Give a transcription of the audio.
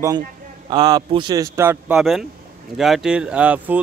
এবং পুশে স্টার্ট পাবেন। গাড়িটির ফুল।